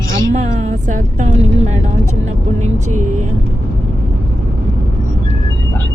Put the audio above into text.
అమ్మ సాగుతా ఉన్నింది మేడం చిన్నప్పటి నుంచి.